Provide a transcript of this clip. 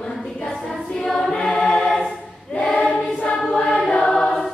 Románticas canciones de mis abuelos.